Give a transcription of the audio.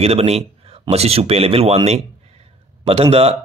ꯑꯣꯏꯒꯗꯕꯅꯤ꯫ ꯃꯁꯤꯁꯨ ꯄꯦ ꯂꯦꯚꯦꯜ 1ꯅꯤ꯫ ꯃꯊꯪꯗ।